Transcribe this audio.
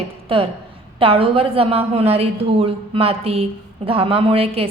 तर टाळूवर जमा होणारी धूळ, माती, घामामुळे केस.